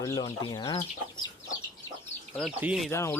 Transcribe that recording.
வெளில வந்துட்டீங்க. அதான் தீனி தான்.